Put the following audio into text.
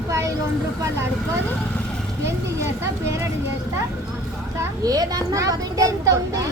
రూపాయలు 2 రూపాయలు అడుక్కొని పెళ్లి చేస్తా, పేరడి చేస్తా. ఏదన్నా నా బిడ్డ ఇంత ఉంది.